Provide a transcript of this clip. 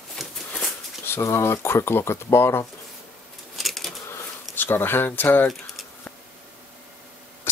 So another quick look at the bottom. It's got a hang tag.